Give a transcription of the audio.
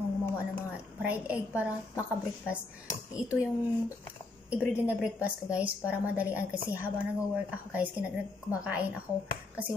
Gumawa ng mga fried egg para maka-breakfast. Ito yung everyday na breakfast ko, guys, para madalian kasi habang nag-work ako, guys, kumakain ako kasi.